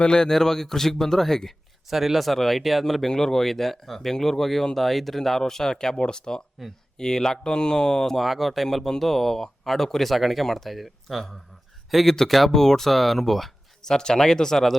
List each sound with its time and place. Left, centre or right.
0.0 s speech: centre
1.9 s speech: centre
8.2 s speech: centre
13.8 s speech: centre